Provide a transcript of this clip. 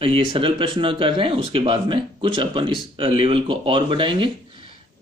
ये सरल प्रश्न कर रहे हैं, उसके बाद में कुछ अपन इस लेवल को और बढ़ाएंगे।